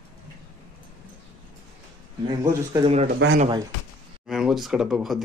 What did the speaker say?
Mango juice का जो मेरा डब्बा है ना भाई, मैंगो जूस का डब्बा बहुत।